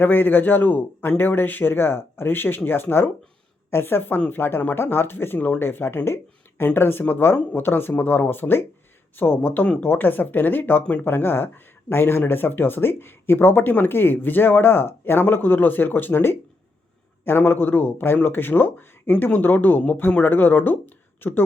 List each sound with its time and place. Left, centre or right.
0.0 s a man's voice: left